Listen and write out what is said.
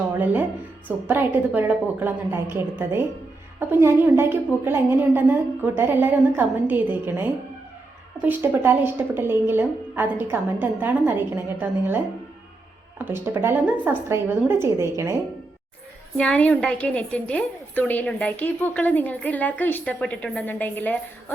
ഷോളിൽ സൂപ്പറായിട്ട് ഇതുപോലുള്ള പൂക്കളൊന്ന് ഉണ്ടാക്കിയെടുത്തത്. അപ്പോൾ ഞാൻ ഈ ഉണ്ടാക്കിയ പൂക്കൾ എങ്ങനെയുണ്ടെന്ന് കൂട്ടുകാരെല്ലാവരും ഒന്ന് കമൻറ്റ് ചെയ്തേക്കണേ. അപ്പോൾ ഇഷ്ടപ്പെട്ടാലും ഇഷ്ടപ്പെട്ടില്ലെങ്കിലും അതിന്റെ കമൻറ്റ് എന്താണെന്ന് അറിയിക്കണം കേട്ടോ നിങ്ങൾ. അപ്പോൾ ഇഷ്ടപ്പെട്ടാലൊന്ന് സബ്സ്ക്രൈബും കൂടെ ചെയ്തേക്കണേ. ഞാൻ ഈ ഉണ്ടാക്കിയ നെറ്റിന്റെ തുണിയിലുണ്ടാക്കിയ ഈ പൂക്കൾ നിങ്ങൾക്ക് എല്ലാവർക്കും ഇഷ്ടപ്പെട്ടിട്ടുണ്ടെന്നുണ്ടെങ്കിൽ.